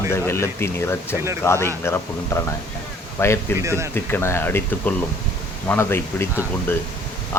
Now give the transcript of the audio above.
அந்த வெள்ளத்தின் இரைச்சல் காதை நிரப்புகின்றன. பயத்தில் திக்திக்கென அடித்துக்கொள்ளும் மனதை பிடித்து கொண்டு.